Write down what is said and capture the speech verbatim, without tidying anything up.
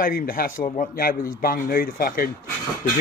Save him the hassle of what, you know, with his bung knee to fucking to do.